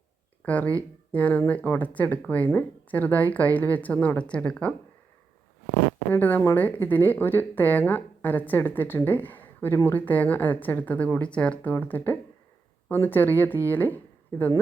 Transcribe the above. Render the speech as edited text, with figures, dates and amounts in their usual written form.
കറി ഞാനൊന്ന് ഉടച്ചെടുക്കുമായിരുന്നു. ചെറുതായി കയ്യിൽ വെച്ചൊന്ന് ഉടച്ചെടുക്കാം. എന്നിട്ട് നമ്മൾ ഇതിന് ഒരു തേങ്ങ അരച്ചെടുത്തിട്ടുണ്ട്. ഒരു മുറി തേങ്ങ അരച്ചെടുത്തത് കൂടി ചേർത്ത് കൊടുത്തിട്ട് ഒന്ന് ചെറിയ തീയിൽ ഇതൊന്ന്.